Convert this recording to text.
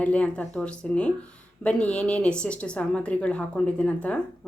ಅಂತ ತೋರಿಸ್ತೀನಿ. ಬನ್ನಿ, ಏನೇನು ಎಷ್ಟೆಷ್ಟು ಸಾಮಗ್ರಿಗಳು ಹಾಕ್ಕೊಂಡಿದ್ದೀನಂತ.